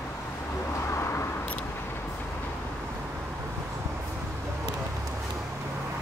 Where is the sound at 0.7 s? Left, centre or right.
Left.